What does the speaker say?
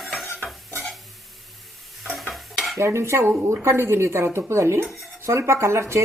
2 ನಿಮಿಷ ಹುರ್ಕೊಂಡಿದ್ದೀನಿ ಈ ಥರ ತುಪ್ಪದಲ್ಲಿ. ಸ್ವಲ್ಪ ಕಲರ್ ಚೇಂಜ್.